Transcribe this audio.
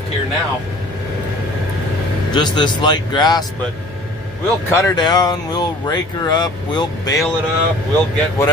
Here now, just this light grass, but we'll cut her down, we'll rake her up, we'll bale it up, we'll get whatever.